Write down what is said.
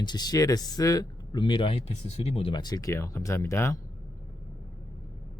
벤츠 CLS 룸미러 하이패스 수리 모두 마칠게요. 감사합니다.